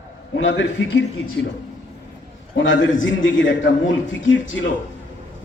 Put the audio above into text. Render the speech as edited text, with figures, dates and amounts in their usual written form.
ওনাদের ফিকির কি ছিল? ওনাদের জিন্দিগির একটা মূল ফিকির ছিল।